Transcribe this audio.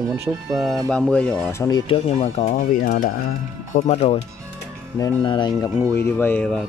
Con súp 30 của Sony trước nhưng mà có vị nào đã khuất mất rồi nên đành ngậm ngùi đi về và.